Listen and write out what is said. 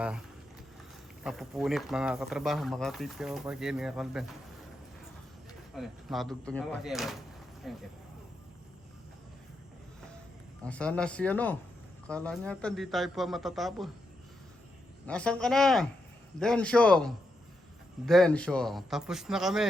Mapupunit, mga katrabaho, makatipyo pa keni, Calvin. Ano? Nakadugtong ya pa. Ayan, sir. Nasaan na si ano? Kala niya ata hindi tayo pa matatapos. Nasaan ka na? Densyong. Densyong. Tapos na kami.